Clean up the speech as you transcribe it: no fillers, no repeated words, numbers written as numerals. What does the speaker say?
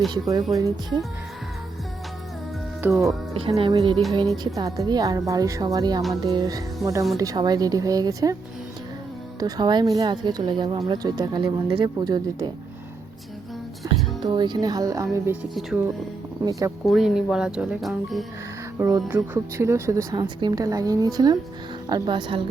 বেশি করে পরে নিচ্ছি। তো এখানে আমি রেডি হয়ে নিচ্ছি তাড়াতাড়ি, আর বাড়ির সবারই আমাদের মোটামুটি সবাই রেডি হয়ে গেছে। তো সবাই মিলে আজকে চলে যাব আমরা চৈতাকালী মন্দিরে পুজো দিতে। তো এখানে আমি বেশি কিছু মেকআপ করিনি বলা চলে, কারণ কি রৌদ্র খুব ছিল, শুধু সানস্ক্রিনটা লাগিয়ে নিয়েছিলাম আর বাস হালকা।